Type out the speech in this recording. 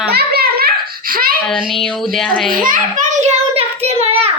आणि उद्या आहे. पण घेऊन टाकते मला.